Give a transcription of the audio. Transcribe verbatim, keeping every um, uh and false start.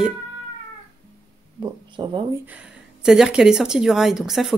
Bon, ça va, oui. C'est-à-dire qu'elle est sortie du rail, donc ça, faut